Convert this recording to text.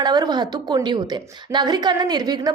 वाहतूक कोंडी होते. नागरिकांना निर्विघ्न.